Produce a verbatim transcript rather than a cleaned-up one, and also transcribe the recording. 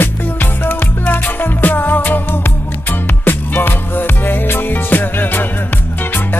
Feel so black and brown. Mother Nature.